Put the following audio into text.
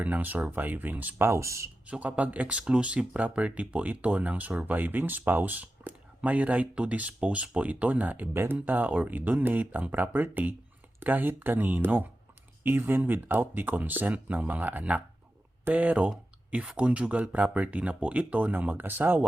Ng surviving spouse. So kapag exclusive property po ito ng surviving spouse, may right to dispose po ito na ibenta or i-donate ang property kahit kanino, even without the consent ng mga anak. Pero if conjugal property na po ito ng mag-asawa,